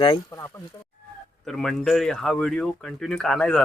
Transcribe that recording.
तर मंडळी, हा व्हिडिओ कंटिन्यू का नाही झाला?